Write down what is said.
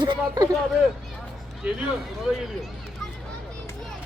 Atmadı abi. Geliyor. Buna da geliyor.